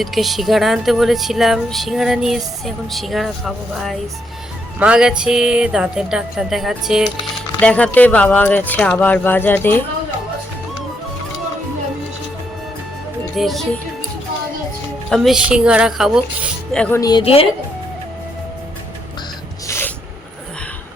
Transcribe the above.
কে সিঙ্গারা আনতে বলেছিলাম, সিঙ্গারা নিয়ে এসেছি, এখন সিঙ্গারা খাবো গাইস। মা গেছে দাঁতের ডাক্তার দেখাতে, বাবা গেছে আবার বাজারে। দেখি আমি সিঙ্গারা খাবো এখন ইয়ে দিয়ে।